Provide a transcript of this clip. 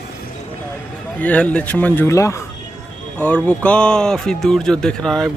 ये है लक्ष्मण झूला और वो काफ़ी दूर जो दिख रहा है।